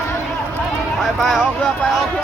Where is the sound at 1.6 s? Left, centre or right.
Centre.